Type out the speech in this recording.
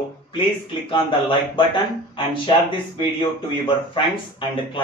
Please click on the like button and share this video to your friends and